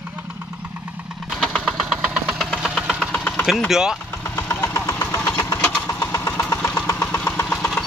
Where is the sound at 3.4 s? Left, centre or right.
Centre.